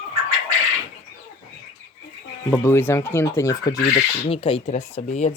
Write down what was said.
Bo były zamknięte, nie wchodziły do kurnika i teraz sobie jedzą.